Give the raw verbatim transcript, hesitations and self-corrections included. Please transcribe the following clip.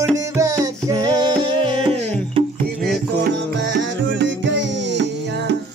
बैठे किवें सोना मैं रुल गई।